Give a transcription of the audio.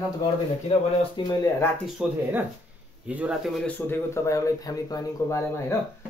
गर्दैन, किनभने अस्ति मैले राति सोधेँ होइन, हिजो राति मैले सोधेको तपाईँहरूलाई फ्यामिली प्लानिङको बारेमा होइन।